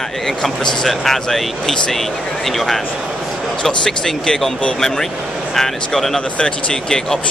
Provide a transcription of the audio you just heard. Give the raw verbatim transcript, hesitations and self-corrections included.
It encompasses it as a P C in your hand. It's got sixteen gig onboard memory, and it's got another thirty-two gig option.